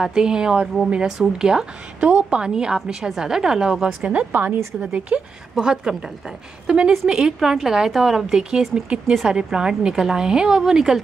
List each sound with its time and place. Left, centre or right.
0.0 s a woman's voice: centre
2.0 s a woman's voice: right
4.1 s a woman's voice: right
4.7 s a woman's voice: right
7.1 s a woman's voice: centre